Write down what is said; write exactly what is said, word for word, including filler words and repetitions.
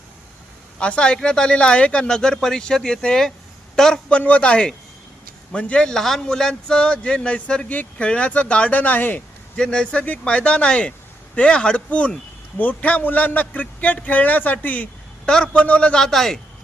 असं ऐकण्यात आलेलं आहे का नगर परिषद येथे टर्फ बनवत आहे. म्हणजे लहान मुलांचं जे नैसर्गिक खेळण्याचं गार्डन आहे, जे नैसर्गिक मैदान आहे, ते हडपून मोठ्या मुलांना क्रिकेट खेळण्यासाठी टर्फ बनवलं जात आहे.